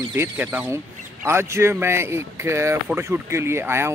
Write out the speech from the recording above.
आमदीद कहता हूँ। आज मैं एक फ़ोटोशूट के लिए आया हूँ।